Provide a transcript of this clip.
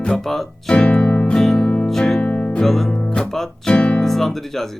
Kapat, çık, in, çık, kalın, kapat, çık. Hızlandıracağız.